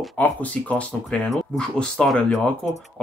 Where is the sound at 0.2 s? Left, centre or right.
Centre.